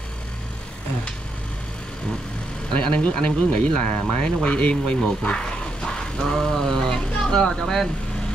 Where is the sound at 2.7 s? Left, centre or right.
Left.